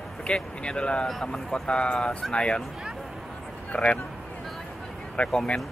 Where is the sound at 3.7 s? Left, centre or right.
Left.